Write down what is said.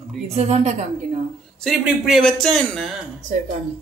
இதை தான்டா காமிக்கணும். சரி, இப்படி இப்படியே வச்சா என்ன? சரி காமி.